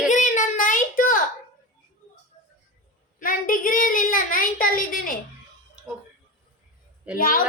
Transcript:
Degree ನನ್ನ ninth. ನಾನು ಡಿಗ್ರಿಯಲ್ಲಿ ಇಲ್ಲ, ನೈನ್ತ್ ಅಲ್ಲಿ ಇದ್ದೀನಿ. ಎಲ್ಲ.